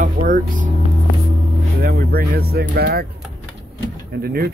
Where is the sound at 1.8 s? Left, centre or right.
Right.